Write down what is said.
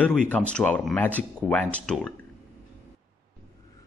Here we comes to our magic wand tool.